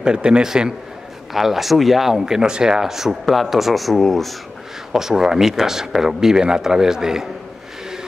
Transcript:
Pertenecen a la suya, aunque no sea sus platos o sus ramitas, pero viven a través de.